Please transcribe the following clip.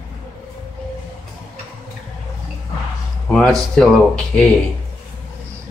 Well, that's still okay.